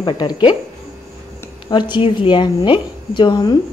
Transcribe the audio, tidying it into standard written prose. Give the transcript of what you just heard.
Butter के, और चीज़ लिया है हमने जो हम।